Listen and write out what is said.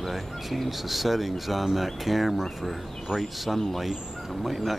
I changed the settings on that camera for bright sunlight. I might not